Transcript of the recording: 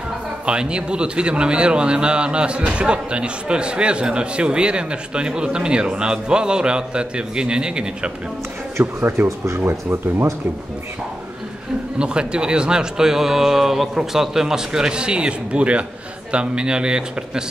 Они будут, видимо, номинированы на следующий год. Они столь свежие, но все уверены, что они будут номинированы. А два лауреата – это Евгений Онегин и Чаплин. Что бы хотелось пожелать «Золотой маске» в будущем? Ну, хотел, я знаю, что вокруг «Золотой маски» России есть буря. Там меняли экспертный